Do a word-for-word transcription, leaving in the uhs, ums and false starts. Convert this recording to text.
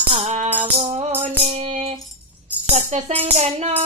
આવો ને. સત્સંગનો.